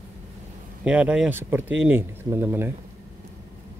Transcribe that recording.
Ini ada yang seperti ini teman-teman ya.